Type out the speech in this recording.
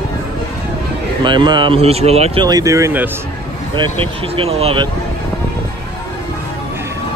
My mom, who's reluctantly doing this, but I think she's gonna love it.